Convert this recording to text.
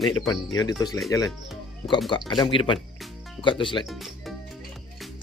Naik depan. Ni ada torchlight, jalan. Buka, buka. Adam pergi depan. Buka torchlight.